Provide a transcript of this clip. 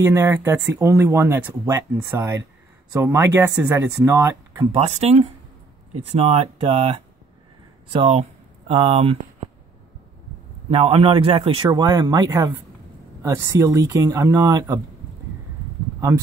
In there, that's the only one that's wet inside. So my guess is that it's not combusting. It's not, now I'm not exactly sure why. I might have a seal leaking. I'm